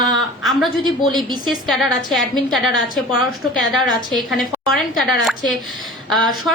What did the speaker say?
আমরা যদি বলি বিসিএস ক্যাডার আছে, অ্যাডমিন ক্যাডার আছে, পররাষ্ট্র ক্যাডার আছে, এখানে ফরেন ক্যাডার আছে।